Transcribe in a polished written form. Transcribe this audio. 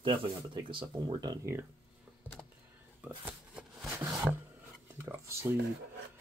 Definitely have to take this up when we're done here. But take off the sleeve.